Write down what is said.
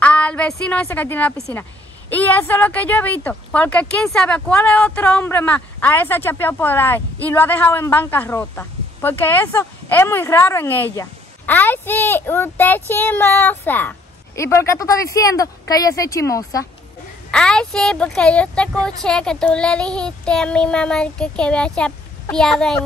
Al vecino ese que tiene la piscina. Y eso es lo que yo he visto, porque quién sabe a cuál es otro hombre más a esa chapeado por ahí y lo ha dejado en bancarrota. Porque eso es muy raro en ella. Ay, sí, usted es chismosa. ¿Y por qué tú estás diciendo que ella es chismosa? Ay, sí, porque yo te escuché que tú le dijiste a mi mamá que había chapeado en